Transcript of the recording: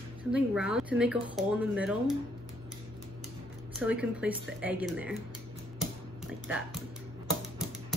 Something round to make a hole in the middle so we can place the egg in there, like that.